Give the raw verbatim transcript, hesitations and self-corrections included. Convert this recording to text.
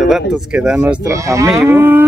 Datos que da nuestro amigo.